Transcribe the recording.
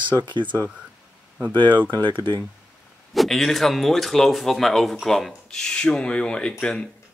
Zakje toch. Dat ben je ook een lekker ding. En jullie gaan nooit geloven wat mij overkwam. Jongen, jongen, ik ben...